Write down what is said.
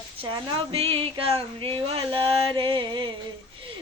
বাদশা নবী কামলিওয়ালা রে।